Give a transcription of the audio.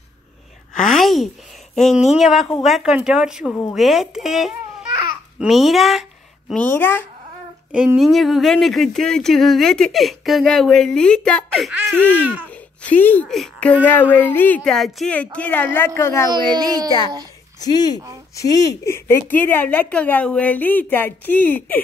Ay, el niño va a jugar con todo su juguete. Mira, mira. El niño jugando con todo su juguete, con abuelita. Sí, sí, con abuelita. Sí, él quiere hablar con abuelita. Sí, sí, él quiere hablar con abuelita. Sí.